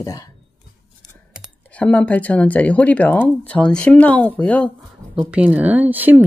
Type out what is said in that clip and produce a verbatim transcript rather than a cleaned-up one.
삼만 팔천 원짜리 호리병 전 십 나오고요. 높이는 십육.